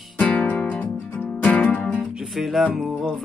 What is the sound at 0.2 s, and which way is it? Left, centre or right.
Music, left.